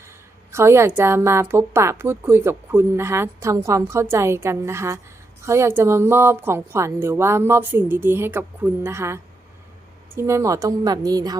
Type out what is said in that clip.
เขาอยากจะมาพบปะพูดคุยกับคุณนะคะทำความเข้าใจกันนะคะ เขาอยากจะมามอบของขวัญหรือว่ามอบสิ่งดีๆให้กับคุณนะคะ ที่แม่หมอต้องแบบนี้นะคะ